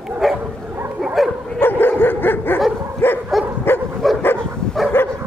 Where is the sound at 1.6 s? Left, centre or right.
Left.